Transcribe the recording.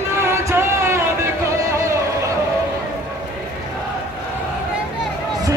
जान को।